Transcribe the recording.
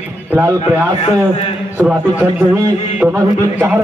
फिलहाल प्रयास शुरुआती क्षण से ही दोनों ही टीम चाह।